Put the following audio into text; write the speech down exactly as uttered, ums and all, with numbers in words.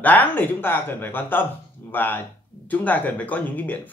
Đáng để chúng ta cần phải quan tâm và chúng ta cần phải có những cái biện.